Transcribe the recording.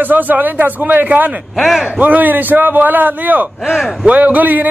Soo socda intaas kuma ekaane. Wuxuu yidhi Shabaab waa la hadliyo, way ogol yihiin.